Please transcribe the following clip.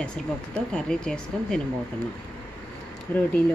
పెసరపప్పుతో curry చేసుకొని తినబోతున్నాం. రోటీలో.